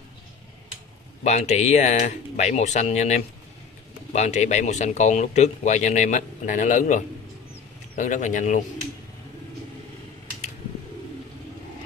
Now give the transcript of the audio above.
Ban chỉ 7 màu xanh nha anh em. Ban chỉ 7 màu xanh con lúc trước quay cho anh em á, này nó lớn rồi, lớn rất là nhanh luôn.